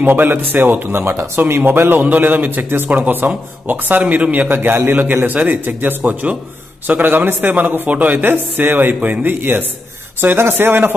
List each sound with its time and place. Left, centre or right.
0.0 s a man's voice: right
0.9 s speech: right
1.4 s a man's voice: right